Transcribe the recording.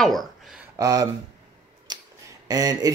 And it